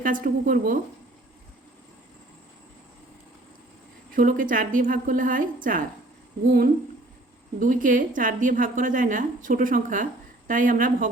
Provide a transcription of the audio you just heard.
কাজটুকু করব। 16কে 4 দিয়ে ভাগ করলে হয় 4, গুণ 2কে 4 দিয়ে ভাগ করা যায় না, ছোট সংখ্যা, তাই আমরা।